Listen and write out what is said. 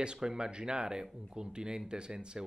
Riesco a immaginare un continente senza